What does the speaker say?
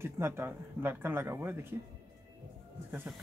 कितना लटकन लगा हुआ है, देखिए इसका सब।